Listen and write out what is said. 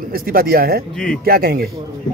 इस्तीफा दिया है जी, क्या कहेंगे?